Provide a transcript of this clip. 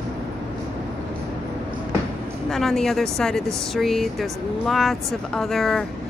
And then on the other side of the street, there's lots of other